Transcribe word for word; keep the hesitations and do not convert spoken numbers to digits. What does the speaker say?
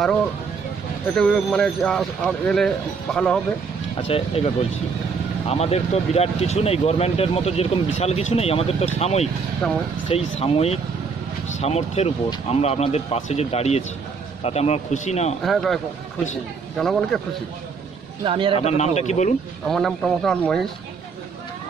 আরও এতে মানে এলে ভালো হবে। আচ্ছা, এবার বলছি, আমাদের তো বিরাট কিছু নেই, গভর্নমেন্টের মতো যেরকম বিশাল কিছু নেই, আমাদের তো সাময়িক। সাময়িক। সেই সাময়িক সামর্থ্যের উপর আমরা আপনাদের পাশে যে দাঁড়িয়েছি, তাতে আমরা খুশি না? হ্যাঁ, খুশি, জনগণকে খুশি। না, আমি আর আপনার নামটা কি বলুন? আমার নাম প্রমথনাথ মহিষ।